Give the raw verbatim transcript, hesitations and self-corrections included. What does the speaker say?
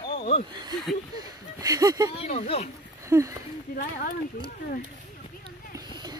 Chị lấy ở lần chị.